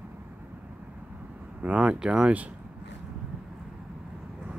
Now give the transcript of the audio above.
Right, guys.